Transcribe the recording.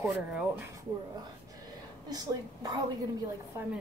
Quarter out for this like probably gonna be like 5 minutes.